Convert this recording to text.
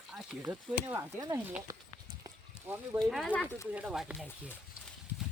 આ શેઢો તો કોઈને વાટ્યો નહીં લે. અમે બૈરું બોલતું તું હેડો વાટી નાખીએ.